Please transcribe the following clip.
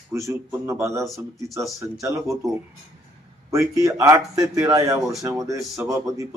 कृषी उत्पन्न बाजार समितीचा संचालक होतो. पैकी 8 ते 13 या वर्षामध्ये सभापती.